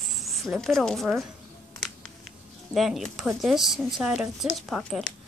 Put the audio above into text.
Flip it over. Then you put this inside of this pocket.